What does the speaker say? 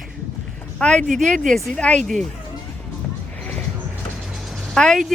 Haydi neredesin? Haydi. Haydi.